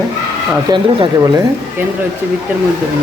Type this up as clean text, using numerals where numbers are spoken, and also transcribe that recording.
কেন্দ্র কাকে বলে? কেন্দ্র হচ্ছে বৃত্তের মধ্যবিন্দু।